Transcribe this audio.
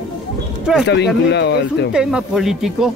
Está vinculado al es un tema político.